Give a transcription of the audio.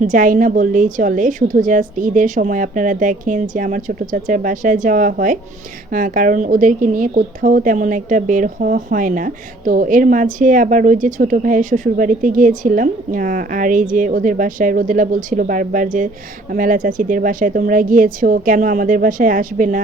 যাই না বললেই চলে। শুধু জাস্ট ঈদের সময় আপনারা দেখেন যে আমার ছোট চাচার বাসায় যাওয়া হয়, কারণ ওদেরকে নিয়ে কোথাও তেমন একটা বের হওয়া হয় না। তো এর মাঝে আবার ওই যে ছোট ভাইয়ের শ্বশুরবাড়িতে গিয়েছিলাম, আর এই যে ওদের বাসায় রোদেলা বলছিল বারবার যে মেলা চাচিদের বাসায় তোমরা গিয়েছো, কেন আমাদের বাসায় আসবে না।